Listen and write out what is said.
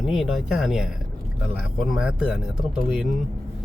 นี่ดอยจ้าเนี่ยหลายๆคนมาเตือนเนี่ยต้องตะเวน